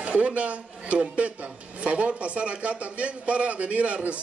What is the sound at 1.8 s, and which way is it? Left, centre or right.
A man's voice, right.